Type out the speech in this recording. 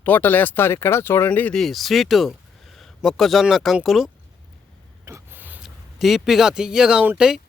తోటలు వేస్తారు ఇక్కడ. చూడండి, ఇది స్వీటు మొక్కజొన్న కంకులు, తీపిగా తీయగా ఉంటాయి.